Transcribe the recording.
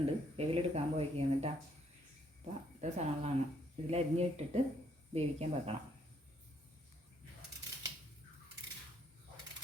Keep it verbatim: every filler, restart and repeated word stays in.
വേവിലെടുക്കാൻ പോയിരിക്കുകയാണ് കേട്ടോ. അപ്പോൾ ഇത്ര സാധനങ്ങളാണ് ഇതിലരിഞ്ഞിട്ടിട്ട് വേവിക്കാൻ വെക്കണം.